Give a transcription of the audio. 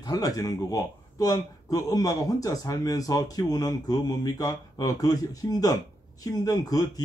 달라지는 거고, 또한 그 엄마가 혼자 살면서 키우는 그 뭡니까? 그 힘든 그